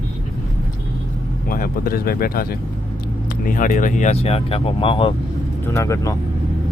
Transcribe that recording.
વાહે ભદ્રેશભાઈ બેઠા છે, નિહાળી રહ્યા છે આખે આખો માહોલ જુનાગઢનો.